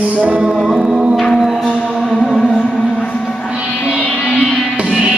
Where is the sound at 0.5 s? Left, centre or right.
Centre.